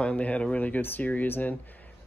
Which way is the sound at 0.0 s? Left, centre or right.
Left.